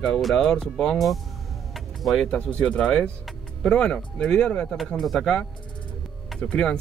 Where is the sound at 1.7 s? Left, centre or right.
Centre.